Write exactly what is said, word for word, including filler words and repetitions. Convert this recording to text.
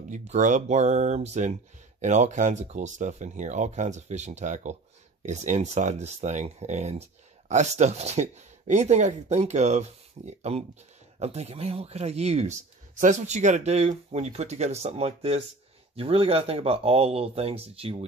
Grub worms and, and all kinds of cool stuff in here. All kinds of fishing tackle is inside this thing. And I stuffed it. Anything I could think of, I'm, I'm thinking, man, what could I use? So that's what you gotta do when you put together something like this. You really gotta think about all the little things that you would